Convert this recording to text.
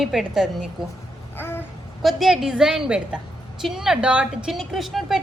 పెడుతుంది నీకు. కొద్దిగా డిజైన్ పెడతా, చిన్న డాట్, చిన్ని కృష్ణుడు.